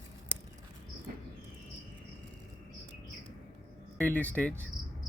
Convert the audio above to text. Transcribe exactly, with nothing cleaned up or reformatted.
पहिली स्टेज.